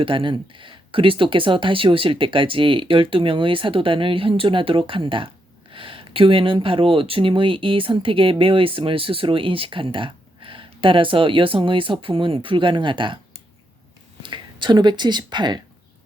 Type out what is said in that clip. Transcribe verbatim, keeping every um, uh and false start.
교단은 그리스도께서 다시 오실 때까지 열두 명의 사도단을 현존하도록 한다. 교회는 바로 주님의 이 선택에 매어 있음을 스스로 인식한다. 따라서 여성의 서품은 불가능하다. 천오백칠십팔.